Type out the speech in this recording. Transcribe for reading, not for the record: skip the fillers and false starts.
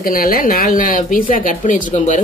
இருக்கனால 4 பீஸாக கட் பண்ணி வச்சிருக்கோம் பாருங்க.